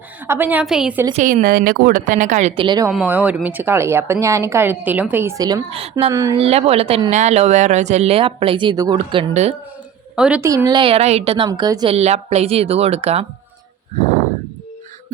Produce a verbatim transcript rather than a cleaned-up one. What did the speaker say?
അപ്പം ഞാൻ ഫേസിൽ ചെയ്യുന്നതിന്റെ കൂടെ തന്നെ കഴുത്തിലെ രോമവും ഒരുമിച്ച് കളയുക. അപ്പം ഞാൻ കഴുത്തിലും ഫേസിലും നല്ല പോലെ തന്നെ aloe vera gel apply ചെയ്ത് കൊടുക്കുന്നുണ്ട്. ഒരു തിൻ ലെയറായിട്ട് നമുക്ക് ജെല്ല് അപ്ലൈ ചെയ്ത് കൊടുക്കാം.